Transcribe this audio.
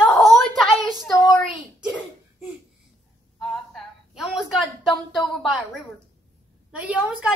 The whole entire story. Awesome. You almost got dumped over by a river. No, you almost got.